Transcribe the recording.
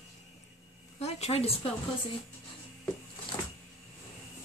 I tried to spell pussy.